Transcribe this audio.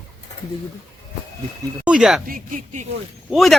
ওই দেখ, ওই দেখ।